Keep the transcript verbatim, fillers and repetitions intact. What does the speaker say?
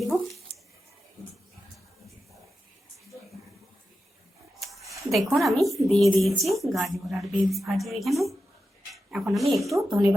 দেখুন, আমি দিয়ে দিয়েছি গাজর আর বিনস ভাজা এখানে। এখন আমি একটু ধনে।